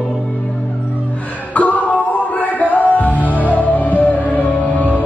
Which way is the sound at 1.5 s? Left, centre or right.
Left.